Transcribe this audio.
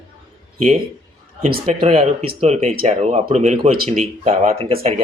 ఏ? Inspector గారు pistol పేల్చారు. అప్పుడు మెలకు వచ్చింది. తర్వాత ఇంకా సరిగా.